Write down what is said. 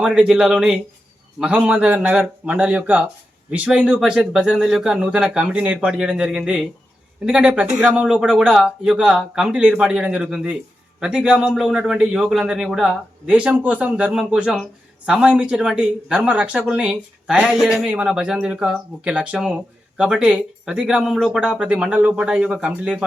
కామారెడ్డి జిల్లాలోని మహమ్మద్ నగర్ మండలి యొక్క విశ్వ హిందూ పరిషత్ బజరంగ్ దళ్ యొక్క నూతన కమిటీని ఏర్పాటు చేయడం జరిగింది. ఎందుకంటే ప్రతి గ్రామంలో కూడా ఈ యొక్క కమిటీలు ఏర్పాటు చేయడం జరుగుతుంది. ప్రతి గ్రామంలో ఉన్నటువంటి యువకులందరినీ కూడా దేశం కోసం, ధర్మం కోసం సమయం ఇచ్చేటువంటి ధర్మ రక్షకుల్ని తయారు చేయడమే మన బజరంగ్ దళ్ యొక్క ముఖ్య లక్ష్యము. కాబట్టి ప్రతి గ్రామం లోపల, ప్రతి మండలం లోపల ఈ యొక్క కమిటీలు ఏర్పాటు.